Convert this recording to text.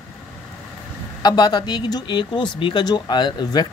अब बात आती है कि जो ए क्रॉस बी का जो वेक्टर।